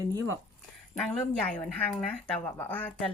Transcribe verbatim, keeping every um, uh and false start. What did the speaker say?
นี้แบบนางเริ่มใหญ่เหมือนฮังนะ แต่แบบว่าจะ